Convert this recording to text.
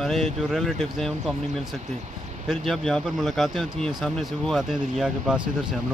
हमारे जो रिलेटिव्स हैं उनको हम नहीं मिल सकते। फिर जब यहाँ पर मुलाकातें होती हैं, सामने से वो आते हैं दरिया के पास, इधर से हम।